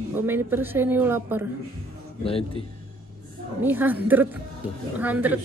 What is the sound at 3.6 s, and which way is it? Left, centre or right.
Speech, centre.